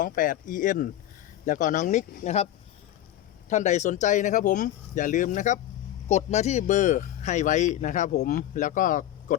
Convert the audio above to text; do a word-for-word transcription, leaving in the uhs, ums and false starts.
แปด E N แล้วก็น้องนิกนะครับ ท่านใดสนใจนะครับผมอย่าลืมนะครับ กดมาที่เบอร์ให้ไว้นะครับผมแล้วก็กด